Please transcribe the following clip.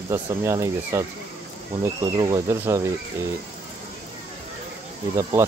Da sam ja negdje sad u nekoj drugoj državi i da plaćam.